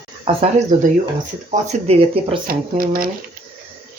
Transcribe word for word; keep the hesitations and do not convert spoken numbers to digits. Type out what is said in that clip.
А зараз додаю оцет. Оцет дев'ятивідсотковий у мене.